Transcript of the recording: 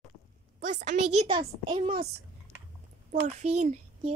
Pues amiguitos, hemos por fin.